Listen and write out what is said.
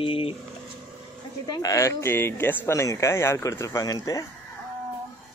Okay, thank you. Okay, guess பண்ணுங்கக்கா யார் கொடுத்துருப்பாங்கன்ட்டு.